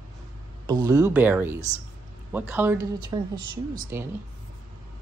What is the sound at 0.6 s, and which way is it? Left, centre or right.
Speech, centre.